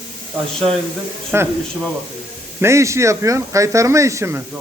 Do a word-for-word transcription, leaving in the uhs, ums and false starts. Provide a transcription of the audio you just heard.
Aşağı indim. Şimdi işime bakıyorum. Ne işi yapıyorsun? Kaytarma işi mi?